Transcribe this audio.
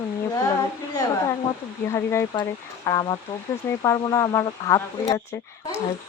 নিয়ে ফুলাবি। ওটা তো একমাত্র বিহারিরাই পারে, আর আমার তো অভ্যেস নেই, পারবো না, আমার হাত পুড়ে যাচ্ছে। ভাই।